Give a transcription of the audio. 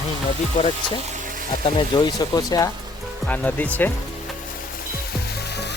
અહીં નદી પર જ છે. આ તમે જોઈ શકો છો, આ નદી છે.